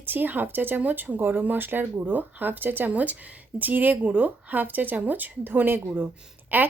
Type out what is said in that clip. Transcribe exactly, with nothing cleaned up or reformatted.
দিচ্ছি হাফ চা চামচ গরম মশলার গুঁড়ো, হাফ চা চামচ জিরে গুঁড়ো, হাফ চা চামচ ধনে গুঁড়ো, এক।